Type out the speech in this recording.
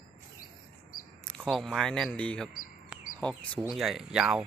คอกไม้แน่นดีครับ คอกสูงใหญ่ยาว